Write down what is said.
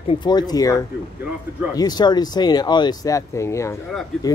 And forth here. Dude. Get off the drugs. You started saying it. Oh, it's that thing, yeah. Shut up. You're